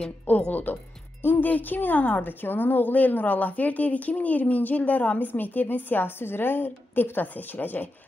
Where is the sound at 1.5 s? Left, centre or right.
Left.